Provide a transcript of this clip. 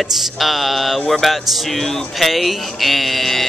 We're about to pay and.